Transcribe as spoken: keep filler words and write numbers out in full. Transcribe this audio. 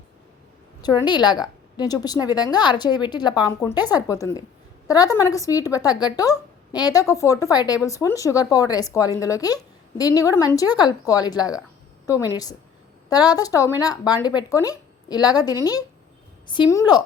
చూడండి, ఇలాగా నేను చూపించిన విధంగా అరచేయి పెట్టి ఇట్లా పాముకుంటే సరిపోతుంది. తర్వాత మనకు స్వీట్ తగ్గట్టు నేనైతే ఒక four to five tablespoon sugar powder వేసుకోవాలి ఇందులోకి. దీన్ని కూడా మంచిగా కలుపుకోవాలి ఇట్లాగా టూ మినిట్స్. తర్వాత స్టవ్ మీద బాండి పెట్టుకొని ఇలాగ దీనిని సిమ్లో.